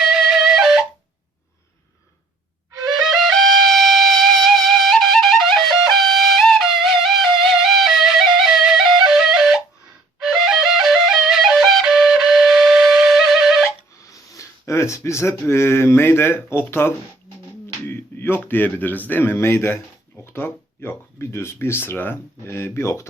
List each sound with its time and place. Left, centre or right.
0.0 s music: centre
2.9 s music: centre
10.2 s flute: centre
14.0 s a sound: left
14.7 s speech: left